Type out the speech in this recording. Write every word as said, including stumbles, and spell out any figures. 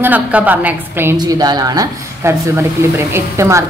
ഇങ്ങനൊക്കെ പറഞ്ഞ് എക്സ്പ്ലെയിൻ ചെയ്താലാണ് കൺസ്യൂമർ ഇക്വിലിബ്രിയം എട്ട് മാർക്ക്.